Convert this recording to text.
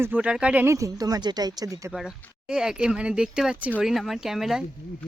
Voter card, anything, তোমার যেটা ইচ্ছা দিতে পারো। মানে দেখতে পাচ্ছি হরিণ আমার ক্যামেরায়।